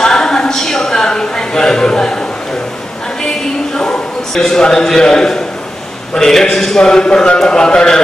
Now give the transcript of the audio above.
చాలా మంచి ఒక అభిప్రాయం. అంటే దీంట్లో అరేంజ్ చేయాలి. మరి ఎలక్ట్రిసిటీ వాళ్ళు ఇప్పటిదాకా మాట్లాడారు.